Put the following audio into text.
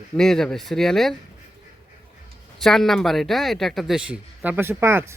নিয়ে যাবে। সিরিয়ালের 4 নাম্বার এটা, এটা একটা দেশি। তার পাশে 5।